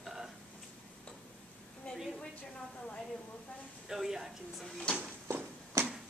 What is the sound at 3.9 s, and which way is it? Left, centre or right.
Speech, centre.